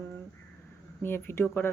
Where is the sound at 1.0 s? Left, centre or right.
Left.